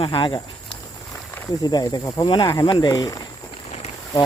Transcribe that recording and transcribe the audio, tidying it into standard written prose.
หากะ คือสิได้แต่ก็ภาวนาให้มันได้ ออ